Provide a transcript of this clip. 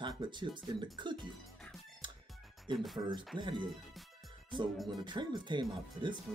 Chocolate chips in the cookie in the first Gladiator. So when the trailers came out for this one,